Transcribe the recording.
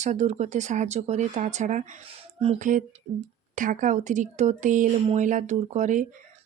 দূর করতে সাহায্য করে। তাছাড়া মুখে থাকা অতিরিক্ত তেল ময়লা দূর করে।